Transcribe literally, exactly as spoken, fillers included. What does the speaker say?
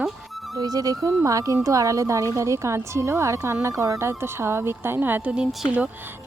ওই যে দেখুন মা কিন্তু আড়ালে দাঁড়িয়ে দাঁড়িয়ে কাঁদছিল, আর কান্না করাটা তো স্বাভাবিক, তাই না? এতদিন ছিল।